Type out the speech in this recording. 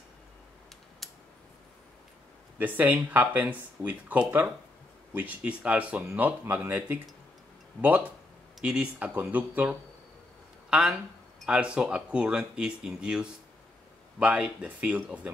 The same happens with copper, which is also not magnetic, but it is a conductor, and also a current is induced by the field of the